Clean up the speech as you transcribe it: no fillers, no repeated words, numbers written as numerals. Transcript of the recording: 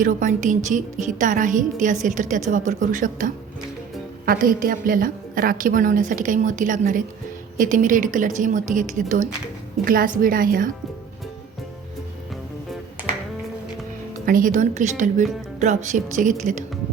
0.3ची ही तार आहे ती असेल तर त्याचा वापर करू शकता. आता इथे आपल्याला राखी बनवण्यासाठी काही मोती लागणार आहेत. येथे मी रेड कलरचे मोती घेतले दोन, ग्लास बीड आहे हा आणि हे दोन क्रिस्टल बीड ड्रॉप शेपचे घेतलेत.